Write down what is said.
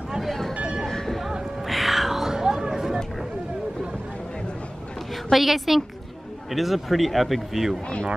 Wow. What do you guys think? It is a pretty epic view, I'm not